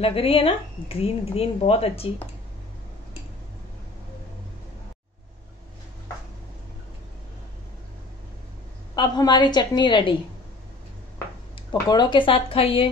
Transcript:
लग रही है ना ग्रीन ग्रीन, बहुत अच्छी। अब हमारी चटनी रेडी, पकौड़ों के साथ खाइए।